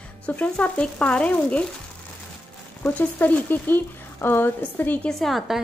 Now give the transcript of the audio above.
So friends, आप देख पा रहे होंगे कुछ इस तरीके से आता है।